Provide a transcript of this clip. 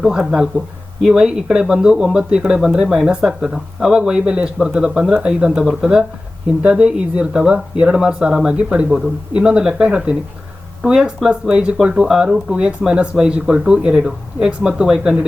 14. ಈ ವೈ ಈ ಕಡೆ ಬಂದು 9 ಈ ಕಡೆ ಬಂದರೆ ಮೈನಸ್ ಆಗ್ತದೆ. ಅವಾಗ ವೈ ಬೆಲೆ ಎಷ್ಟು ಬರ್ತದಪ್ಪ ಅಂದ್ರೆ 5 ಅಂತ ಬರ್ತದೆ. ಇಂಥದ್ದೇ ಈಸಿ ಇರ್ತಾವ, 2 ಮಾರ್ಕ್ಸ್ ಆರಾಮಾಗಿ ಪಡಿಬೋದು. ಇನ್ನೊಂದು ಲೆಕ್ಕ ಹೇಳ್ತೀನಿ. 2x plus y equal to 6, 2x minus y equal to 2. X ಮತ್ತು ವೈ ಕಂಡು.